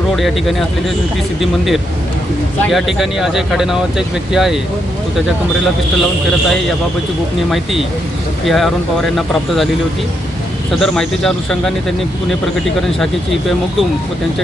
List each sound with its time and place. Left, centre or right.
0.1 s speech: centre
2.7 s speech: centre
8.5 s speech: centre
10.8 s speech: centre